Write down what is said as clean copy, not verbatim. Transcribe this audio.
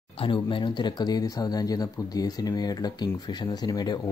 അനൂപ് മേനോൻ തിരക്കഥ എഴുതി സംവിധാനം ചെയ്യുന്ന പുതിയ സിനിമയായിട്ടുള്ള കിങ് ഫിഷ് എന്ന സിനിമയുടെ